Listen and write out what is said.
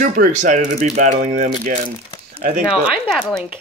Super excited to be battling them again. I think No, I'm battling.